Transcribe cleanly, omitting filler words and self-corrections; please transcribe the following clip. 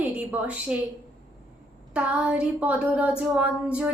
বসে, তারই পদরজ অঞ্জলি।